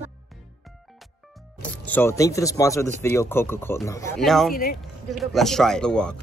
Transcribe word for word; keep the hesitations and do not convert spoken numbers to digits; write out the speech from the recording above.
So thank you for the sponsor of this video, Coca-Cola. Now, let's try it. The walk.